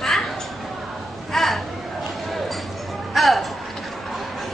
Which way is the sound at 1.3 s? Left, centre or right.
Centre.